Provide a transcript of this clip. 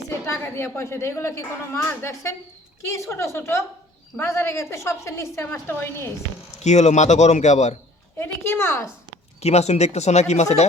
টাকা দিয়ে পয়সা দিয়ে এগুলো কি কোনো মাছ দেখছেন কি ছোট ছোট? বাজারে গেছে সবচেয়ে নিচে মাছটা ওই নিয়ে এসেছে। কি হলো, মাথা গরম কে আবার? এটা কি মাছ? কি মাছ তুমি দেখতেছো না? কি মাছ এটা?